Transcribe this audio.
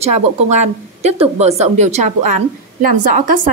Tra Bộ Công an tiếp tục mở rộng điều tra vụ án, làm rõ các sai.